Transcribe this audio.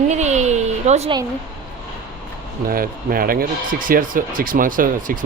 ఎన్ని రోజులైంది? మేడం గారు 6 years 6 months 6.